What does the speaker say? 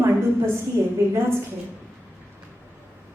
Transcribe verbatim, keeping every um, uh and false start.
मांडून बसलीये वेगळाच खेळ.